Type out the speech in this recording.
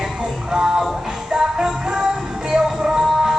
ทุ่งคราวจากครึ่งครึ่งเกลียวกราว